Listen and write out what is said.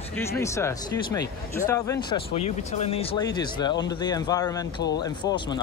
Excuse me, sir, excuse me. Just out of interest, will you be telling these ladies that under the Environmental Enforcement